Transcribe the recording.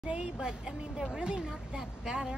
Today, but I mean, they're really not that bad. I